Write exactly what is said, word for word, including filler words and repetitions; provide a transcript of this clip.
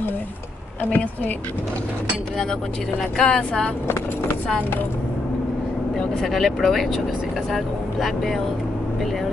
A ver, también estoy entrenando con Chito en la casa, reforzando. Tengo que sacarle provecho, que estoy casada con un black belt, peleador.